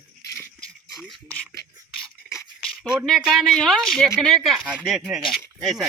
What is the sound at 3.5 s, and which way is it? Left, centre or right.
Speech, centre.